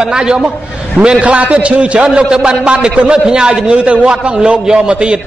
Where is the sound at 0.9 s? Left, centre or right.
Right.